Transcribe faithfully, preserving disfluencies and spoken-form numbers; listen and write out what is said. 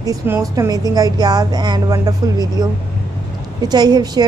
This most amazing ideas and wonderful video which I have shared.